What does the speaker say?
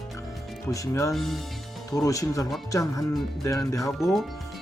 보시면 도로 신설 확장한다는 데 하고.